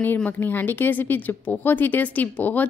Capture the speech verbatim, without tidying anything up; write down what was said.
पनीर मखनी हांडी की रेसिपी जो बहुत ही टेस्टी, बहुत।